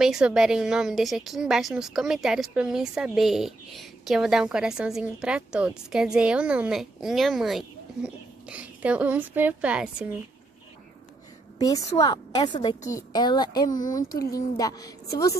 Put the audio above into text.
Bem souberem o nome, deixa aqui embaixo nos comentários pra mim saber. Que eu vou dar um coraçãozinho pra todos. Quer dizer, eu não, né? Minha mãe. Então vamos para o próximo. Pessoal, essa daqui, ela é muito linda. Se vocês